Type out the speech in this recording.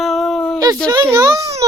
Ya sen Dört elmas.